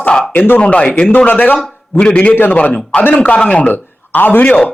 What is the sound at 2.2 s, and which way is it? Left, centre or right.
Speech, left.